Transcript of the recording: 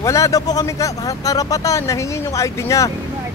Wala daw po kami karapatan na hingin yung ID niya.